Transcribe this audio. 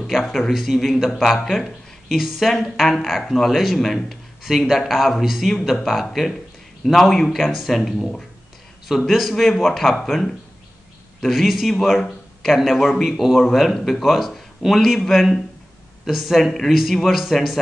Okay, after receiving the packet, he sent an acknowledgement saying that I have received the packet, now you can send more. So this way what happened, the receiver can never be overwhelmed, because only when the receiver sends